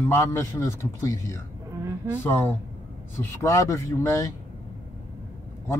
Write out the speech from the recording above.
My mission is complete here. So subscribe if you may. On